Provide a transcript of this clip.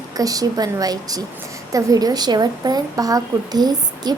कशी बनवायची. तर व्हिडिओ शेवटपर्यंत पहा, कुठेही स्किप.